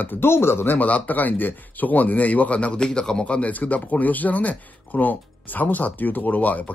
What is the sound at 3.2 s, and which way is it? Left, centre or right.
Speech, left.